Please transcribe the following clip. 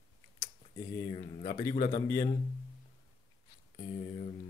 La película también.